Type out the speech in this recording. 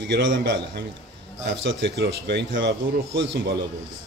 بلگراد هم بله، همین هفته تکرار شد و این توقع رو خودتون بالا بردید.